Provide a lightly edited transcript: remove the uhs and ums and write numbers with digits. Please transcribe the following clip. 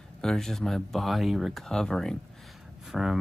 But it was just my body recovering from